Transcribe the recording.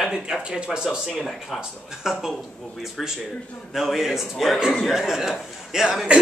I catch myself singing that constantly. Oh, well, we appreciate it. No, it's working. Yeah. I mean.